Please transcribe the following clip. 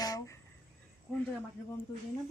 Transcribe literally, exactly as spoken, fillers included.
কোন জায়গায় মাটির গরম তুই না।